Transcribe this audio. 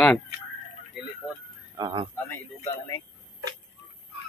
Dili pod. Oo. Kami idugang ani.